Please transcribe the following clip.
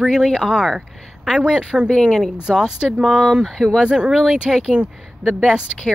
Really are. I went from being an exhausted mom who wasn't really taking the best care